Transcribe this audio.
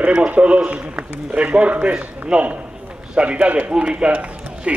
Berremos todos, recortes non, sanidade pública.